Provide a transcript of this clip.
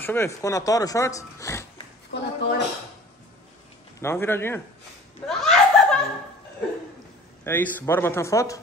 Deixa eu ver, ficou na tora o shorts? Ficou na tora. Dá uma viradinha. É isso, bora bater uma foto?